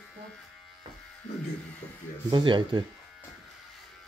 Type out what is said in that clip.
No gdzie tu to pies? Bez jaj, ty.